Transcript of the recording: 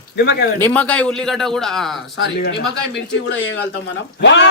నిమ్మకాయ ఉల్లిగడ్డ కూడా, సారీ, నిమ్మకాయ మిర్చి కూడా వేయగలుగుతాం మనం.